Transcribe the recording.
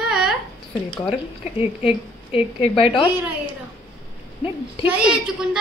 फिर एक और, एक एक एक एक बाइट और। नहीं, ठीक है। चुकंदर।